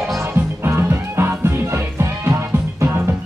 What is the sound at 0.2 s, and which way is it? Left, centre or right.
Music, right.